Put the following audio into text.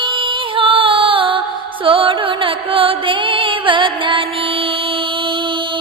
हो, सोडू नको देवज्ञानी.